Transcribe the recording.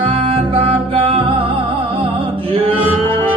I've got you.